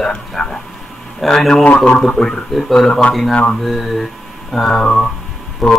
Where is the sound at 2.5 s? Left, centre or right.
Centre.